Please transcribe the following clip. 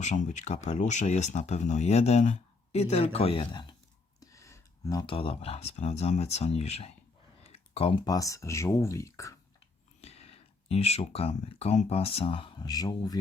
Muszą być kapelusze, jest na pewno jeden i tylko jeden. No to dobra, sprawdzamy co niżej. Kompas żółwik. I szukamy kompasa, żółwia.